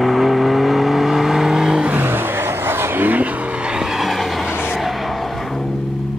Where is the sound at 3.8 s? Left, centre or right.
Centre.